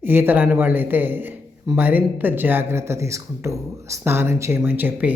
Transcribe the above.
ఈత రాని వాళ్ళైతే మరింత జాగ్రత్త తీసుకుంటూ స్నానం చేయమని చెప్పి.